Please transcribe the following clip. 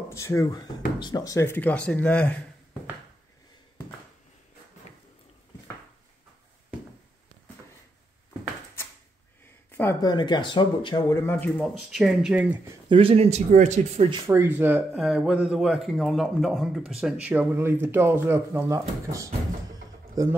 Up to, it's not safety glass in there. 5 burner gas hob, which I would imagine wants changing. There is an integrated fridge freezer, whether they're working or not, I'm not 100% sure. I'm going to leave the doors open on that because they're not.